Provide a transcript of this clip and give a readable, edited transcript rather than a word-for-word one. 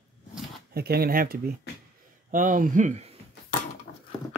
Okay, I'm gonna have to be.